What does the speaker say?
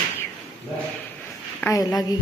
આ લાગી.